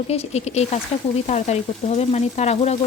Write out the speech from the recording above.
এই কাজটা খুবই তাড়াতাড়ি করতে হবে, মানে তাড়াহুড়া।